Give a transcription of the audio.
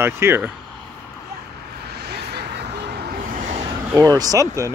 Back here. Or something.